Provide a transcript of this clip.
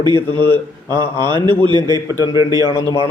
ഓടിയെത്തുന്നത് ആ ആനുകൂല്യം കൈപ്പറ്റാൻ വേണ്ടിയാണെന്നുമാണ്.